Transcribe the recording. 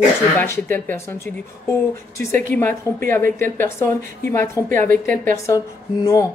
Tu vas chez telle personne, tu dis, oh, tu sais qu'il m'a trompé avec telle personne, il m'a trompé avec telle personne. Non.